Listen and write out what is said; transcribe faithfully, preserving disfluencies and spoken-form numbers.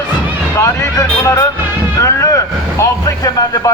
Tarihi Kırkpınar'ın ünlü altın kemerli.